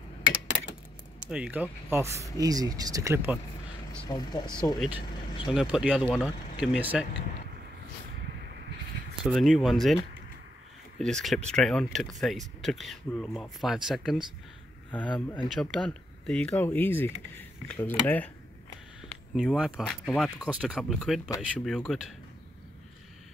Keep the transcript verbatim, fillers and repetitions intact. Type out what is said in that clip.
There you go, off, easy, just a clip on. So that's sorted. So I'm gonna put the other one on, give me a sec. So the new one's in. It just clipped straight on, took thirty, took about five seconds, um, and job done. There you go, easy. Close it there. New wiper. The wiper cost a couple of quid, but it should be all good.